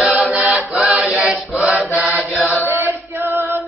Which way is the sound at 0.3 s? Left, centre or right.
Centre.